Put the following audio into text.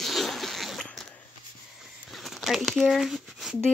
Right here.